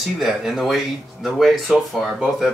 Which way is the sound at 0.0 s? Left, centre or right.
Centre.